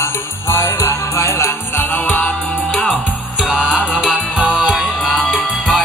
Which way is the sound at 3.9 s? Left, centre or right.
Centre.